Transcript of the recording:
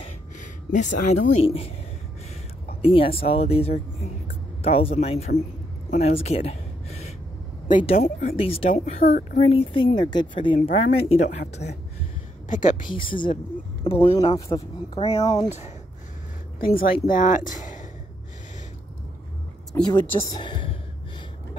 Miss Idalene. Yes, all of these are dolls of mine from when I was a kid. These don't hurt or anything. They're good for the environment. You don't have to pick up pieces of balloon off the ground, things like that. You would just